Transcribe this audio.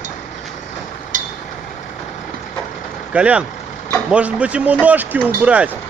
Колян, может быть, ему ножки убрать?